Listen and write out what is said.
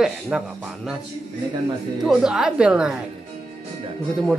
Enak, nggak panas. Ini kan masih. Itu udah Abel naik. Udah. Begitu mau.